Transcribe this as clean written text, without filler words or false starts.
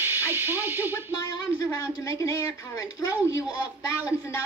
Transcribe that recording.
I tried to whip my arms around to make an air current, throw you off balance, and now.